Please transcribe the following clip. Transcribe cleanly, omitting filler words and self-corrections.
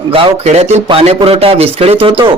गाव खेड्यातील पाणीपुरवठा विस्कळीत होतो.